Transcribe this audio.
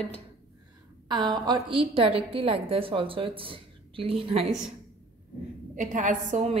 Or eat directly like this also. It's really nice. It has so many.